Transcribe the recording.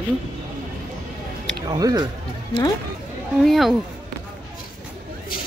आउँदैछ। न यहाँ।